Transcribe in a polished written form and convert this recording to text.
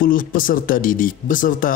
peserta didik beserta